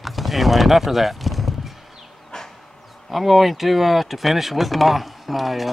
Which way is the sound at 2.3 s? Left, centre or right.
Left.